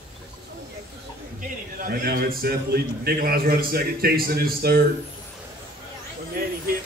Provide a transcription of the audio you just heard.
Right now it's Seth leading. Nikolai's running second. Kason is third.